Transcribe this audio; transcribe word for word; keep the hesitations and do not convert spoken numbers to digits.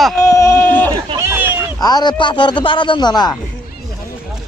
আরে পাথর তো পারা দেন না।